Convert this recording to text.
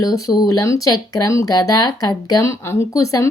శూలం, చక్రం, గద, ఖడ్గం, అంకుశం.